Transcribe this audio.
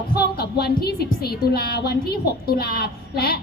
ข้องกับวันที่ 14 ตุลาวันที่ 6 ตุลาและ